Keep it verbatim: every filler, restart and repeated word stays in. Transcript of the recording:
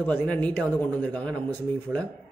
பார்த்தீங்கன்னா நீட்டாக வந்து கொண்டு வந்திருக்காங்க நம்ம ஸ்விம்மிங் பூலை.